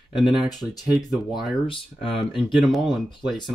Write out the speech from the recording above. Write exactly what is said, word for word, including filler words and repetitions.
and then actually take the wires um, and get them all in place. And